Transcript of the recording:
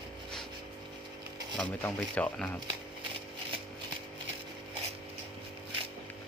เราไม่ต้องไปเจาะนะครับ